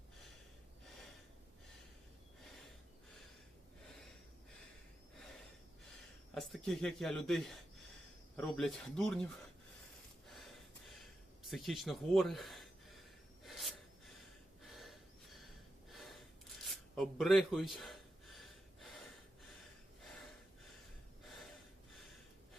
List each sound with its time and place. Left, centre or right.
6.0 s speech: centre
10.2 s gasp: centre
13.4 s a sound: centre
14.6 s gasp: centre